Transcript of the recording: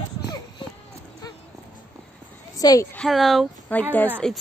Say hello like this. It's